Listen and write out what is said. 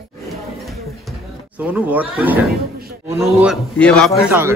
सोनू बहुत खुश है। सोनू ये वापस आ गए।